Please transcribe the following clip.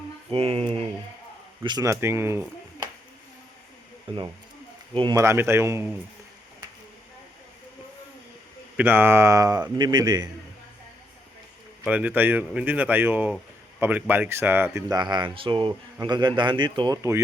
Kung gusto nating ano, kung marami tayong pinamimili para hindi na tayo pabalik-balik sa tindahan. So, ang kagandahan dito, 2.